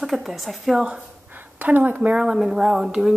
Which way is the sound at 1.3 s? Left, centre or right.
Right.